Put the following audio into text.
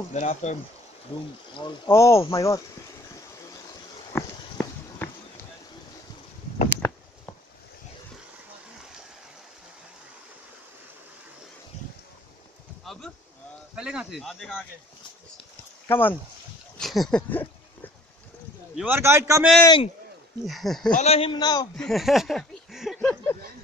Then after boom all. Oh my God. अब पहले कहाँ थे? Come on. Your guide coming. Follow him now.